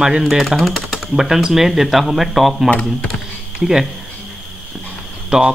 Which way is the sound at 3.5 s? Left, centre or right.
Centre.